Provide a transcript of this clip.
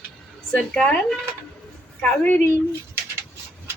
सरकार, Kaveri.